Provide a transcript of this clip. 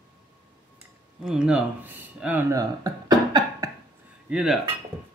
No, I don't know. You know.